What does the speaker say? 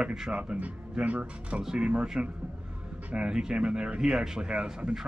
Record shop in Denver called the CD Merchant, and he came in there, and he actually has, I've been trying.